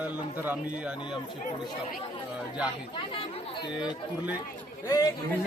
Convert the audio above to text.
नंतर आम्ही आणि आमचे पोलीस स्टाफ जे आहे ते कुर्ले.